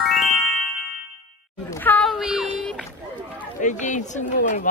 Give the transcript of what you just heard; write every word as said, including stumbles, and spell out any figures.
하위. 외계인 친구를.